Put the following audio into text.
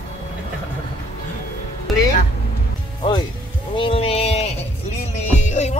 Lili? Oy, Lili, Lili. Oy,